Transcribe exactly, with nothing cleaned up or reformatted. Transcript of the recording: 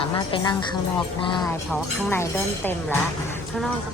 ามารถไปนั่งข้างนอกได้ เพราะข้างในเริ่มเต็มแล้ว ข้างนอกจะ